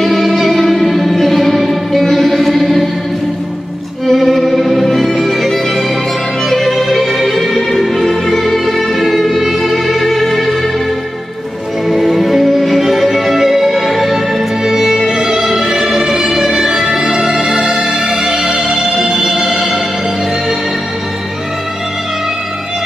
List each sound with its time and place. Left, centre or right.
0.0 s music: centre
2.6 s music: centre
4.0 s music: centre
12.0 s music: centre
17.6 s music: right
18.0 s music: centre